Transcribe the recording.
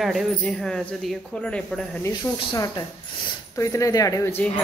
दिहाड़े हो जे हैं जद ये खोलने पड़े हैं नी सूट साट, तो इतने दिहाड़े हो जे हैं।